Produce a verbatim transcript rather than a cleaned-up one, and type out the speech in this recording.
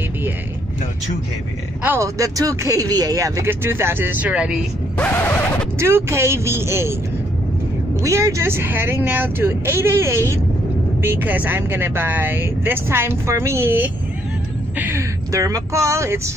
V A. No, two K V A. Oh, the two K V A, yeah, because two thousand is already. two K V A. We are just heading now to eight eight eight because I'm gonna buy, this time for me, Dermacol. It's